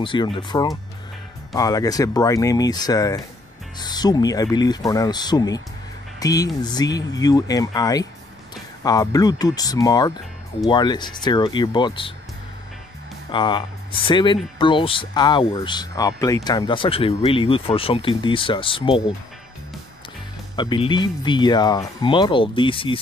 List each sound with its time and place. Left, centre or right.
0.0 s speech: left
13.3 s speech: centre
20.5 s speech: centre